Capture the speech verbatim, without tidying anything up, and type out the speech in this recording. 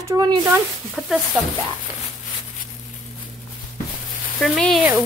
After when you're done, put this stuff back. For me,